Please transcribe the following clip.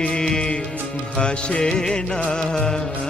ভাসে না।